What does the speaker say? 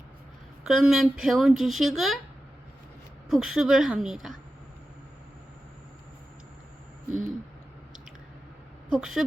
그러면 배운 지식을 복습을 합니다. 복습.